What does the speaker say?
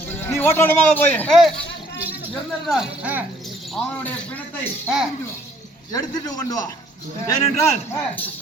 நீ ஓட்டோட்டமாக போய் இருந்திருந்தால் அவனுடைய பிணத்தை எடுத்துட்டு கொண்டு வா. ஏனென்றால்.